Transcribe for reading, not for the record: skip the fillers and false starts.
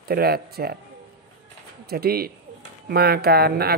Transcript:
derajat. Jadi maka